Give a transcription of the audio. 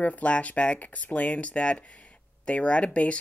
A flashback explains that they were at a base.